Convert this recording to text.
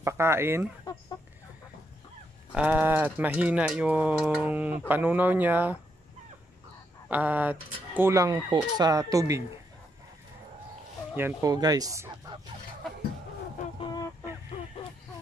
Pakain. At mahina yung panunaw niya at kulang po sa tubig. Yan po guys.